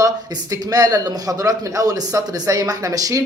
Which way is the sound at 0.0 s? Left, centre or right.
Right.